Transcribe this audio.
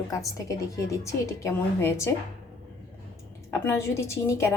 কাছ থেকে দেখিয়ে দিচ্ছি এটি কেমন হয়েছে। আপনারা যদি চিনি।